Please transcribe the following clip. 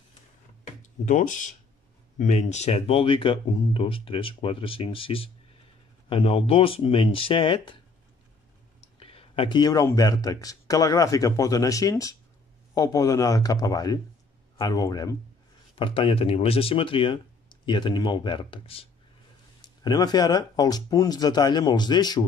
2 menys 7 vol dir que 1, 2, 3, 4, 5, 6... En el 2 menys 7, aquí hi haurà un vèrtex, que la gràfica pot anar així o pot anar cap avall. Ara ho veurem. Per tant, ja tenim l'eix de simetria i ja tenim el vèrtex. Anem a fer ara els punts de tall amb els eixos.